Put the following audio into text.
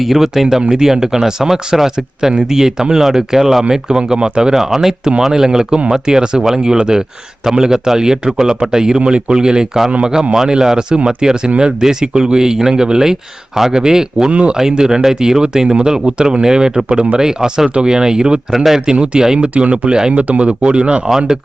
25ஆம் நிதியாண்டுக்கான சமக்ரா சிக்ஷா நிதியை தமிழ்நாடு, கேரளா, மேற்கு வங்கம் தவிர அனைத்து மாநிலங்களுக்கும் மத்திய அரசு வழங்கியுள்ளது. தமிழகத்தால் ஏற்றுக்கொள்ளப்பட்ட இருமொழி கொள்கைகளை காரணமாக மாநில அரசு மத்திய அரசின் மேல் தேசிய கொள்கையை இணங்கவில்லை. ஆகவே 1/5/2025 முதல் உத்தரவு நிறைவேற்றப்படும் வரை அசல் தொகையான 2151.59 கோடியுடன் ஆண்டுக்கு